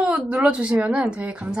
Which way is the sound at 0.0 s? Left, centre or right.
Right.